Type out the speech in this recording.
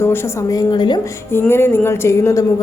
ദോഷ സമയങ്ങളിലും ഇങ്ങനെ നിങ്ങൾ ചെയ്യുന്നത്.